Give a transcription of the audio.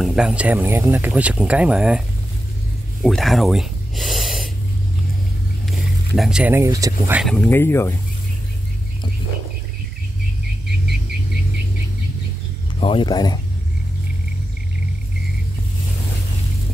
Đang xe mình nghe nó kêu có sực một cái mà. Ui thả rồi. Đang xe nó kêu sực một cái là mình nghi rồi. Đó, giật lại nè.